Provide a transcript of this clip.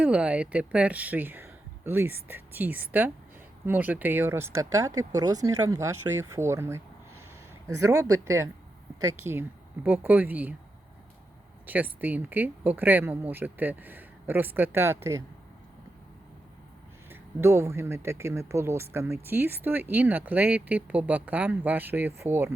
Розстилаєте перший лист тіста, можете його розкатати по розмірам вашої форми. Зробите такі бокові частинки, окремо можете розкатати довгими такими полосками тісто і наклеїти по бокам вашої форми.